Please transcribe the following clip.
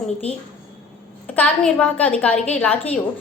ಸಮಿತಿ ಕಾರ್ಯನಿರ್ವಾಹಕ ಅಧಿಕಾರಿಗೆ ಇಲಾಖೆಯು.